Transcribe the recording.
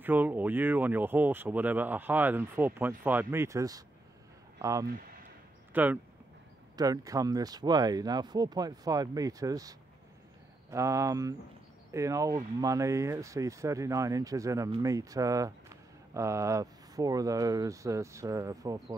Or you on your horse or whatever are higher than 4.5 meters, don't come this way. Now 4.5 meters in old money, let's see, 39 inches in a meter, four of those, that's 4, 4,